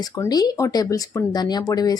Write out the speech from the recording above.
వేసుకోండి. ఓ table spoon ధనియా పొడి.